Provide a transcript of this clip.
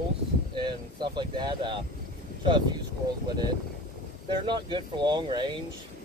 And stuff like that. Shot a few squirrels with it. They're not good for long range.